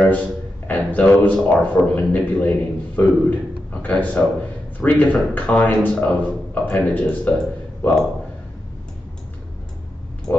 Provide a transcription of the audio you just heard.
And those are for manipulating food. Okay, so three different kinds of appendages. Well,